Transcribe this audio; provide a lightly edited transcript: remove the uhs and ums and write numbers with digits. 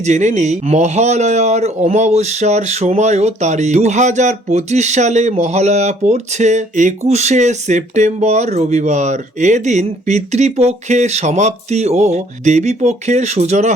জেনে নিই মহালয়ার অমাবস্যার সময় ও তারিখ। 2025 সালে মহালয়া পড়ছে 21শে সেপ্টেম্বর রবিবার। এদিন পিতৃপক্ষের সমাপ্তি ও দেবীপক্ষের সূচনা।